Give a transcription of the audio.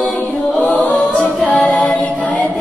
色を力に変えて。